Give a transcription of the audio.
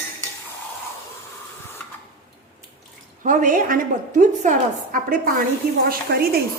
હવે આને બધું જ સરસ આપણે પાણીથી વોશ કરી દઈશું.